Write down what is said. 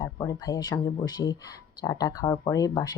তারপরে ভাইয়ের সঙ্গে বসে চাটা খাওয়ার পরে বাসায়।